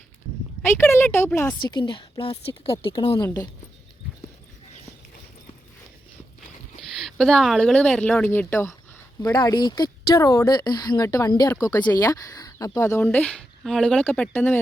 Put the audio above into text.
അയിക്കടല്ലേ കേട്ടോ, പ്ലാസ്റ്റിക് കത്തിക്കണമെന്നുണ്ട്. ഇപ്പോൾ ഇത് ആളുകൾ വരൽ തുടങ്ങി കേട്ടോ. ഇവിടെ അടീക്കറ്റ റോഡ് ഇങ്ങോട്ട് വണ്ടി ഇറക്കുകയൊക്കെ ചെയ്യാം. അപ്പോൾ അതുകൊണ്ട് ആളുകളൊക്കെ പെട്ടെന്ന്.